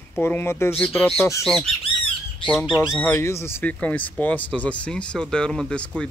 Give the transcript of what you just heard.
Por uma desidratação. Quando as raízes ficam expostas assim, se eu der uma descuidada,